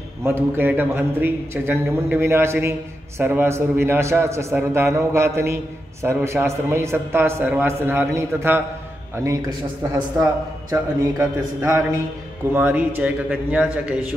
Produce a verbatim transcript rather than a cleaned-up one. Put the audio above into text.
मधुकैटभहन्त्री च चण्डमुण्डविनाशिनी सर्वासुरविनाशा च सर्वदानवघातिनी सर्वशास्त्रमयी सत्ता सर्वास्त्रधारिणी तथा अनेकशस्त्रहस्ता च अनेकतीर्थधारिणी कुमारी चैककन्या च।